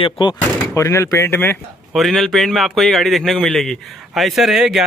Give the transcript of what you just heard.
आपको original paint में आपको ये गाड़ी देखने को मिलेगी। आइसर है।